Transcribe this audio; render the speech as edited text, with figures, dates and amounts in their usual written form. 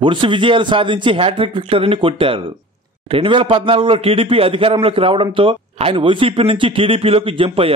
వరుస విజయాలు సాధించి హ్యాట్రిక్ విక్టరీని కొట్టారు. 2014లో టీడీపీ అధికారంలోకి రావడంతో ఆయన వైసీపీ నుంచి టీడీపీలోకి జంప్ అయ్యారు.